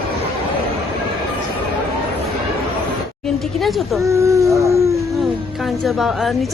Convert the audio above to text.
কিনটি কিনেছো তো? কাঞ্চা বা নিচে।